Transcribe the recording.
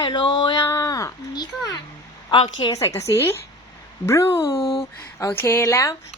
เลยอ่ะ นี้ก็ โอเคใส่กับสี blue โอเคแล้ว